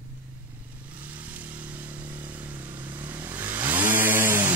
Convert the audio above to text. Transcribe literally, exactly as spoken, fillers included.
(no speech)